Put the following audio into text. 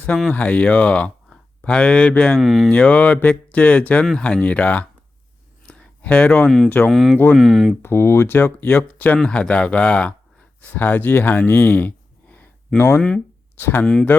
성하여 발병여 백제전하니라. 헤론 종군 부적 역전하다가 사지하니 논 찬덕.